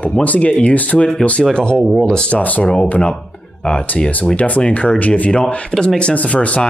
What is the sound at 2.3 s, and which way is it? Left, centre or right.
Speech, left.